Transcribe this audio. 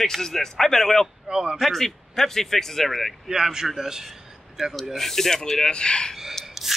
Fixes this. I bet it will. Oh, I'm sure. Pepsi fixes everything. Yeah, I'm sure it does. It definitely does. It definitely does.